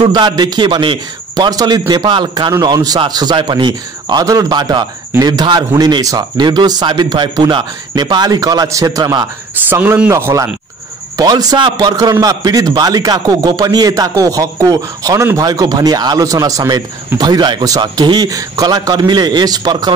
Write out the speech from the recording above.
कसुरदार देखिए भने प्रचलित नेपाल कानून अनुसार सजाय पनि अदालतबाट निर्धार हुने नै छ। निर्दोष साबित भए पुनः नेपाली कला क्षेत्रमा संलग्न होलान्। पल्सा प्रकरणमा पीडित बालिकाको गोपनीयताको हकको हनन भएको भनी आलोचना समेत भइरहेको छ। केही कलाकर्मीले यस प्रकरण।